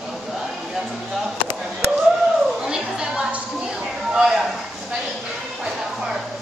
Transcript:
You got to the top? Only because I watched Camille. Oh yeah. If I didn't make it quite that far.